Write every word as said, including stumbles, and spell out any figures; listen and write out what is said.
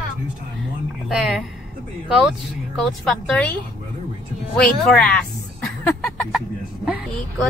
Where? Coach? Coach Factory? Wait for us. Ikot.